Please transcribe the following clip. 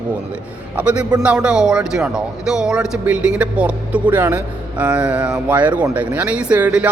പോകുന്നത്. അപ്പോൾ ഇത് ഇവിടുന്ന് അവിടെ ഓളടിച്ച് കണ്ടോ, ഇത് ഓളടിച്ച് ബിൽഡിങ്ങിന്റെ പുറത്തു കൂടിയാണ് വയർ കൊണ്ടേക്കുന്നത്. ഞാൻ ഈ സൈഡിൽ.